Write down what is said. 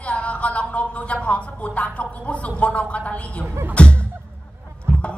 ก็ลองดมดูยังหอมสบู่ตาชงกูผู้สุโมโนกาตาลิอยู่